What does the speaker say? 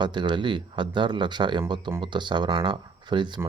ಖಾತೆಗಳಲ್ಲಿ 16,89,000 ಹಣ ಫ್ರೀಜ್.